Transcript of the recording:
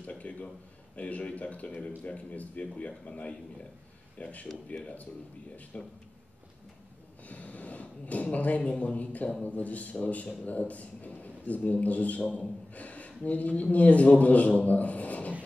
Takiego, a jeżeli tak, to nie wiem, w jakim jest wieku, jak ma na imię, jak się ubiera, co lubi jeść. No. Ma na imię Monika, ma 28 lat, jest moją narzeczoną. Nie jest wyobrażona.